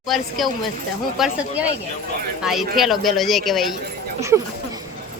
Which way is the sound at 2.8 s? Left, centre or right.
Centre.